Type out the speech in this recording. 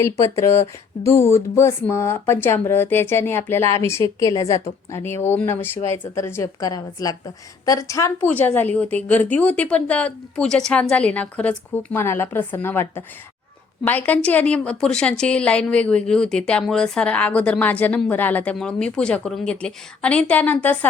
बेलपत्र, दूध, भस्म, पंचामृत याच्याने आपल्याला अभिषेक केला जातो आणि ओम नम शिवायचं तर जप करावंच लागतं. तर छान पूजा झाली होती, गर्दी होती पण पूजा छान झाली ना, खरंच खूप मनाला प्रसन्न वाटतं. बायकांची आणि पुरुषांची लाईन वेगवेगळी होती, त्यामुळं सर अगोदर माझा नंबर आला, त्यामुळं मी पूजा करून घेतली आणि त्यानंतर.